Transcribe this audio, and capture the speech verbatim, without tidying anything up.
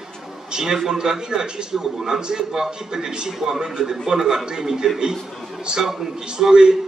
Cine contravine acestei ordonanțe va fi pedepsit cu amendă de până la trei mii de lei sau cu închisoare.